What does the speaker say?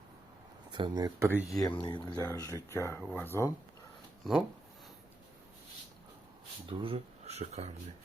Це неприємний для життя вазон, но дуже шикарний.